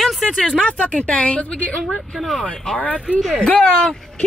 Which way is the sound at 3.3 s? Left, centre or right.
Left.